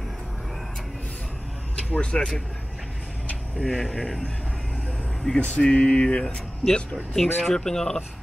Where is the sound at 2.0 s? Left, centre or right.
Left.